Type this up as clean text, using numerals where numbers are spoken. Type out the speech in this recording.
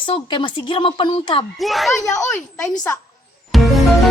Kay masige ra magpanungkab. Kaya oy, time sa.